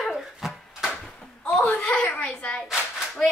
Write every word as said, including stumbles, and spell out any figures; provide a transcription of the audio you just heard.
Oh, that hurt my side. Wait.